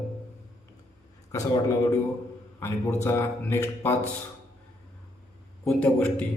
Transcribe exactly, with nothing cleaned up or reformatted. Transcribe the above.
कसा वाटला व्हिडिओ आणि पुढचा नेक्स्ट पाच कोणत्या गोष्टी?